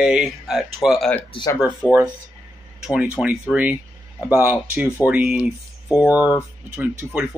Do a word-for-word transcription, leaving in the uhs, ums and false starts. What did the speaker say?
At twelve, uh, December fourth, twenty twenty-three, about two forty-four, between two forty-four.